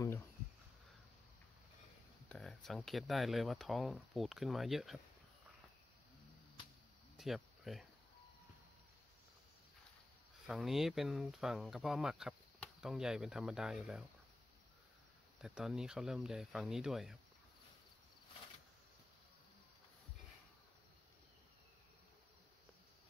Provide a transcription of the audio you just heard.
อยู่ แต่สังเกตได้เลยว่าท้องปูดขึ้นมาเยอะครับ เทียบเลย ฝั่งนี้เป็นฝั่งกระเพาะหมักครับ ต้องใหญ่เป็นธรรมดาอยู่แล้ว แต่ตอนนี้เขาเริ่มใหญ่ฝั่งนี้ด้วยครับ